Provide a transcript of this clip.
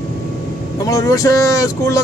നമ്മൾ ഒരുപക്ഷെ സ്കൂളിലൊക്കെ.